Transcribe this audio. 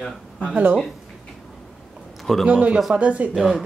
Hello. No, Hold the mouth first. your father said.